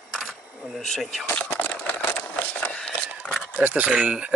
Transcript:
Os lo enseño. Este es el